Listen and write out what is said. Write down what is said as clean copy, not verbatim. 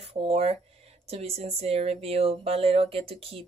For To Be Sincere review, Valero get to keep.